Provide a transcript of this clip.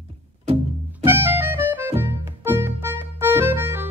(no speech)